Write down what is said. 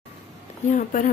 यहाँ पर।